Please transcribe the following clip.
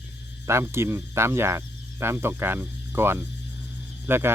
ตามกินตามอยากตามต้องการก่อน แล้วก็